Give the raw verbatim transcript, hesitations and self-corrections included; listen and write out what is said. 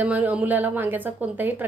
मुलाला वांग्याचा कोणत्याही.